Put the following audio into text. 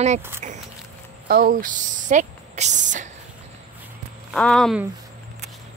06.